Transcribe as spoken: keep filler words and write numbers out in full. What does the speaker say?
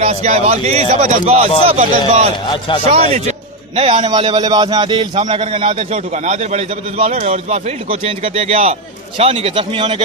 Ball की जबरदस्त ball, जबरदस्त बॉल। अच्छा शान नए आने वाले बल्लेबाज हैं आदिल, सामना करेंगे नादिर छोटू का। नादिर बड़े जबरदस्त बॉलर और इस बार फील्ड को चेंज कर दिया गया शानी के जख्मी होने के।